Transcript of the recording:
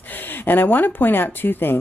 And I want to point out two things.